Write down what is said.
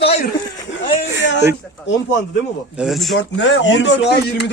Hayır. Hayır ya. 10 puandı değil mi bu? Evet. 24 ne? 14'te 24.